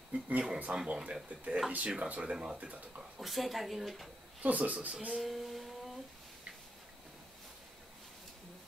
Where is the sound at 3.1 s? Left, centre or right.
Centre.